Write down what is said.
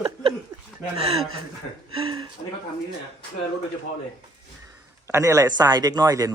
แน่นอนมากครับ อันนี้เขาทำนี้เนี่ยเพื่อรถโดยเฉพาะเลย อันนี้อะไรทรายเด็กน้อยเรียน